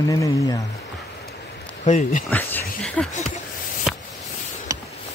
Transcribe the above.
नै यहाँ खै।